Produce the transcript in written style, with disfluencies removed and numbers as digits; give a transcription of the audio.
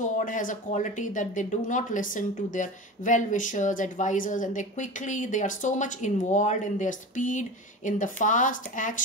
Sword has a quality that they do not listen to their well-wishers, advisors, and they are so much involved in their speed, in the fast action.